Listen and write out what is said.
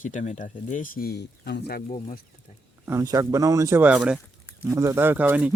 ટમેટા છે દેશી, આનું શાક બહુ મસ્ત થાય. આનું શાક બનાવવાનું છે ભાઈ આપણે, મજા તો આવે ખાવાની.